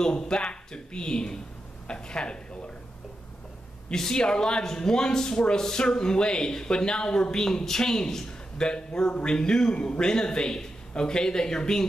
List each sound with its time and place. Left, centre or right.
0.0 s speech: centre
3.9 s a man's voice: centre